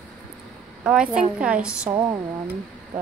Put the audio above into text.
Oh, I think I saw one.